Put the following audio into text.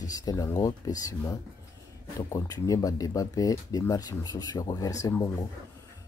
Nécessité nango mpe nsima tocontinue badébat mpe démarche mosusu ya koverser mbongo.